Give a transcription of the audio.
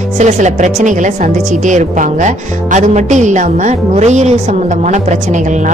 சில சில பிரச்சனைகளை சந்திச்சுட்டே இருப்பாங்க. அது மட்டும் இல்லாம நுரையீரல் சம்பந்தமான பிரச்சனைகள்னால.